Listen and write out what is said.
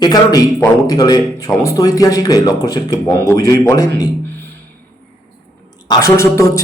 এ কারণেই পরবর্তীকালে সমস্ত ঐতিহাসিকরাই লক্ষ্য সেনকে বঙ্গবিজয়ী বলেননি। আসল সত্য হচ্ছে